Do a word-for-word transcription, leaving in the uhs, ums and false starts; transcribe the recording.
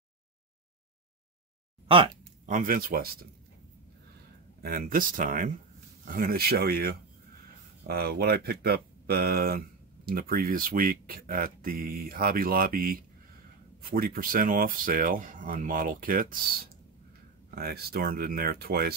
Hi, I'm Vince Weston, and this time I'm gonna show you uh, what I picked up uh, in the previous week at the Hobby Lobby forty percent off sale on model kits. I stormed in there twice.